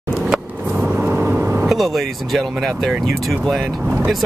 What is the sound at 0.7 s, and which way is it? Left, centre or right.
Vehicle, centre.